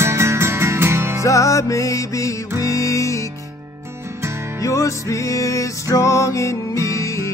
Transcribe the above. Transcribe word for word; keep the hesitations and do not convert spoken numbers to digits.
'Cause I may be weak, your spirit's strong in me.